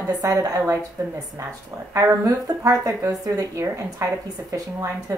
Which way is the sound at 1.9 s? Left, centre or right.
Right.